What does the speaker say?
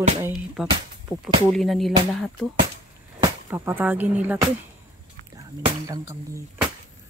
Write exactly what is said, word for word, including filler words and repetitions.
Ay, puputulin na nila lahat to. Papatagin nila to eh. Dami ng langgam dito.